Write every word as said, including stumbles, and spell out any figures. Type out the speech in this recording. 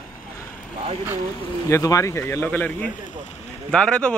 ये तुम्हारी है येलो कलर की, डाल रहे तो।